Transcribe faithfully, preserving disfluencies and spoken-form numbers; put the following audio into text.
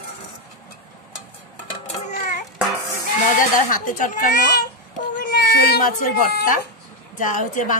মজাদার হাতে চটকানো শোল মাছের ভর্তা, যা হচ্ছে।